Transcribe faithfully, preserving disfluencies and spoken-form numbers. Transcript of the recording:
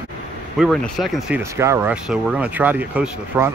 We were in the second seat of Skyrush, so we're gonna try to get close to the front.